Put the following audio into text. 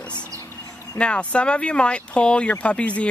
Now, some of you might pull your puppy's